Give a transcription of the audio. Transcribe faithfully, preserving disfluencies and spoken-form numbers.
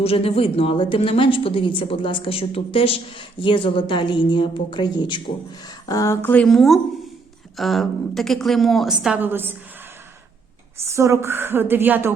Дуже не видно, але тим не менш, подивіться, будь ласка, що тут теж є золота лінія по краєчку. Клеймо, таке клеймо ставилось з сорок дев'ятого.